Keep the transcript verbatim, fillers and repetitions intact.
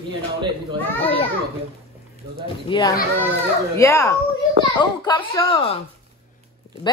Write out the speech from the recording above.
And all that, we gonna have to get that up here. Yeah. Yeah. Oh, come show 'em.